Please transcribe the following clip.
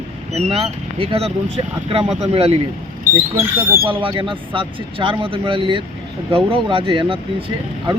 यांना 1211 मतं मिळालेली आहेत. यशवंत गोपाल वाघ यांना 704 मतं मिळालेली आहेत, तर गौरव राजे यांना 368.